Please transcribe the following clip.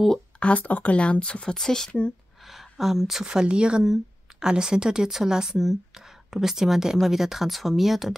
Du hast auch gelernt zu verzichten, zu verlieren, alles hinter dir zu lassen. Du bist jemand, der immer wieder transformiert und